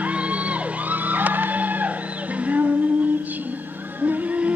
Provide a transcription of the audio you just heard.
When I meet you.